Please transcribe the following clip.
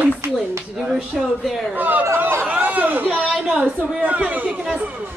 Iceland to do a show there. So yeah, I know. So we are kind of kicking us.